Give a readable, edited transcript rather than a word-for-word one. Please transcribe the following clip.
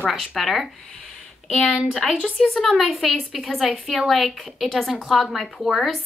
Brush better. And I just use it on my face because I feel like it doesn't clog my pores.